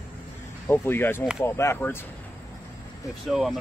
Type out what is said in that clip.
Hopefully you guys won't fall backwards. If so, I'm